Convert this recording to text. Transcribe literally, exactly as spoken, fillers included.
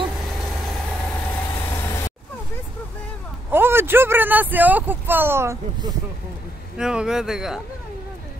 Bez problema. Ovo đubre nas je okupalo. Evo, gledaj ga.